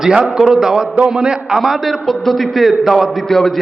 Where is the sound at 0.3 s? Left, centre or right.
Centre.